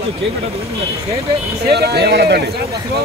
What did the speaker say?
ఏమనద్దండి.